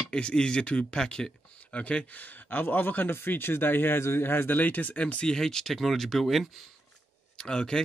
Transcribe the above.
it's easier to pack it. Okay, other kind of features that it has the latest MCH technology built in. Okay.